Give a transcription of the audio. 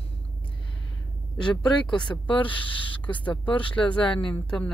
Že prej, ko sta prišla za njim, tamle.